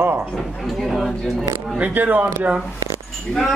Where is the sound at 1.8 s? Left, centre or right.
Right.